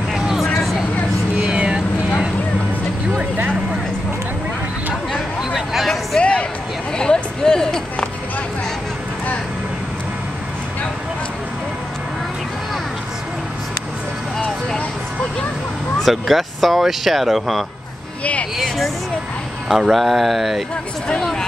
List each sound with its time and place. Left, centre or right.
0.1 s vehicle: centre
0.6 s a sound: centre
1.4 s vehicle: centre
6.1 s a sound: centre
16.1 s speech: centre
19.7 s speech: centre